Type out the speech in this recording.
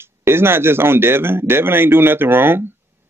It's not just on Devin. Devin ain't do nothing wrong.